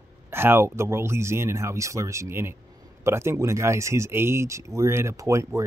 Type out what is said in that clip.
how the role he's in and how he's flourishing in it. But I think when a guy is his age, we're at a point where